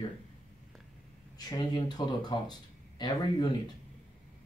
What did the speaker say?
Changing total cost, every unit.